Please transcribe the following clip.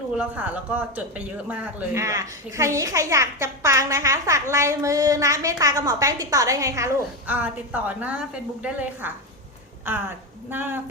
รู้แล้วค่ะ แล้วก็จดไปเยอะมากเลย ใครนี้ใครอยากจะปังนะคะ สักลายมือนะเมตตากับหมอแป้งติดต่อได้ไงคะลูก ติดต่อหน้า Facebook ได้เลยค่ะ หน้า